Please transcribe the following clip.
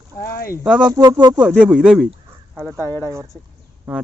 വാ വാ, പോവാ പോവാ പോവാ. ഇതേ പോയി, ഇതേ പോയി. അല്ല, ടയേർഡായി കുറച്ച്. ആ.